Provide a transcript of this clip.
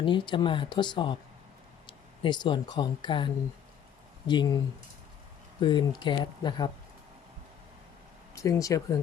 วันนี้จะมาทดสอบ ในส่วนของการ ยิง ปืนแก๊สนะครับ ซึ่งเชื้อเพลิง